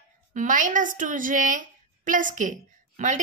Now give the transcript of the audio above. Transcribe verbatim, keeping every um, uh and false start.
minus two j plus k. Multi.